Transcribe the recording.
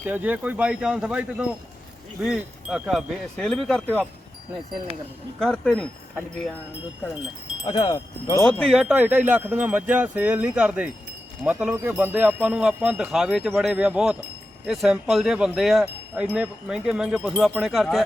ते जे कोई by chance भाई तो भी सेल भी करते हो आप? नहीं, सेल नहीं करते। करते नहीं। खाली दूध का धंधा। अच्छा, दुद्ध ही है। 2.5-2.5 ਲੱਖ ਦੀਆਂ ਮੱਝਾਂ ਸੇਲ ਨਹੀਂ ਕਰਦੇ। ਮਤਲਬ ਕਿ ਬੰਦੇ ਆਪਾਂ ਨੂੰ ਆਪਾਂ ਦਿਖਾਵੇ 'ਚ ਬੜੇ ਵੇ ਆ ਬਹੁਤ। ਇਹ ਸਿੰਪਲ ਜੇ ਬੰਦੇ ਆ, ਇੰਨੇ ਮਹਿੰਗੇ ਮਹਿੰਗੇ ਪਸ਼ੂ ਆਪਣੇ ਘਰ 'ਚ।